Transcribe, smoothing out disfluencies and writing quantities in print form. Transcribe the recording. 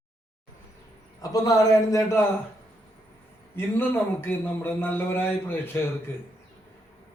അപ്പൊ നാരായണൻ ചേട്ടാ, ഇന്ന് നമുക്ക് നമ്മുടെ നല്ലവരായ പ്രേക്ഷകർക്ക്